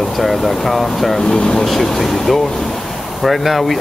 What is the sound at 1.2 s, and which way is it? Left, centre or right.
Speech, left.